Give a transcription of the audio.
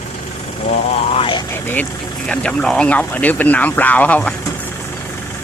โอ้ยอันนี้การจำลองครับ อันนี้เป็นน้ำเปล่าครับ